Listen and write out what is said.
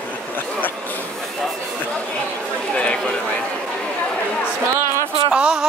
Det er ikke, hvor det er med. Smadrer mig for.